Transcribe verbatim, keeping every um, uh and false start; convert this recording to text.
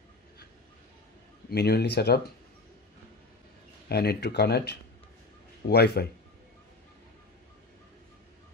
Manually set up. I need to connect Wi-Fi.